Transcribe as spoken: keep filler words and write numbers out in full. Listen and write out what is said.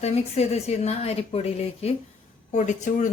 Mix ചെയ്ത് വെച്ചിരുന്ന അരിപ്പൊടിയിലേക്ക് പൊടിച്ച ഉഴുന്ന്.